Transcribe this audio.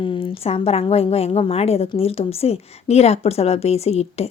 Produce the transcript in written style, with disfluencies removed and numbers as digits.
ಸಾಂಬಾರು ಹಂಗೋ ಹಿಂಗೋ ಹೆಂಗೋ ಮಾಡಿ ಅದಕ್ಕೆ ನೀರು ತುಂಬಿಸಿ ನೀರು ಹಾಕ್ಬಿಟ್ಟು ಸ್ವಲ್ಪ ಬೇಯಿಸಿ ಇಟ್ಟೆ.